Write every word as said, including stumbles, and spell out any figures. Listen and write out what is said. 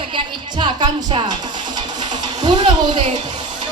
सगळ्या इच्छा आकांक्षा पूर्ण होऊ देत.